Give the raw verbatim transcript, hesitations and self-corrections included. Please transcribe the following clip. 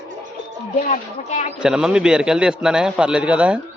చిన్నమ్మ, మీ బీరకాయలు తీస్తున్నానే, పర్లేదు కదా?